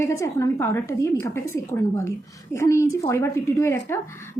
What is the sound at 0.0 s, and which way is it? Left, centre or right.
A woman's voice, centre.